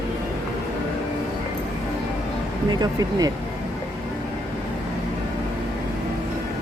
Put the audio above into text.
นี่ก็ฟิตเนส